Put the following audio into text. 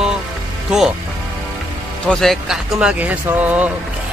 도색 깔끔하게 해서.